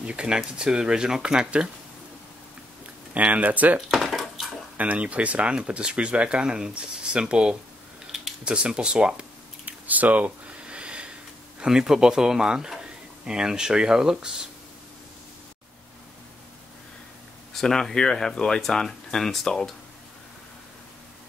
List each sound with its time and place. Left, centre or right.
0.0 s speech: centre
3.2 s speech: right
3.9 s dishes: centre
4.7 s speech: right
9.7 s a sound: right
11.6 s speech: centre
17.6 s speech: centre